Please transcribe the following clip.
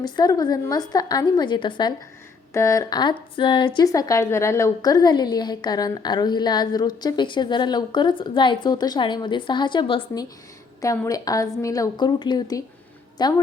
तुम्ही सर्वजण मस्त आणि मजेत असाल. तर आजची सकाळ जरा लवकर झालेली आहे, कारण आरोहीला आज रोजच्यापेक्षा जरा लवकरच जायचं होतं शाळेमध्ये 6च्या बसनी. त्यामुळे आज मी लवकर उठली होती. त्यामुळे.